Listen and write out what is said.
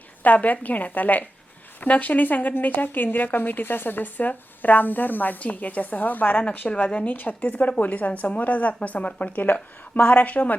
ताब्यात घेण्यात आलाय. नक्षली संघटनेच्या केंद्रीय कमिटीचा सदस्य रामधर माझी याच्यासह 12 नक्षलवाद्यांनी छत्तीसगड पोलिसांसमोर आज आत्मसमर्पण केलं. महाराष्ट्र.